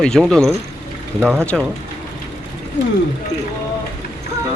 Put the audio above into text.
이 정도는 무난하죠.